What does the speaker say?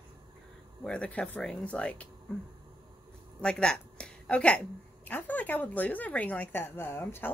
Wear the cuff rings like that. Okay. I feel like I would lose a ring like that though. I'm telling.